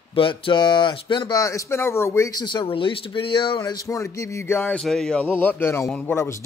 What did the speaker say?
But it's been over a week since I released a video, and I just wanted to give you guys a little update on what I was